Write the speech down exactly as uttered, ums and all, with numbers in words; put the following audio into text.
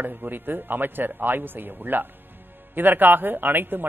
குறித்து அமைச்சர் ஆய்வு செய்ய உள்ளார். இதற்காக அனைத்து.